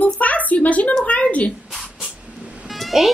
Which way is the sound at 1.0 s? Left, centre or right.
Left.